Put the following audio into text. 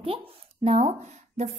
Okay, now the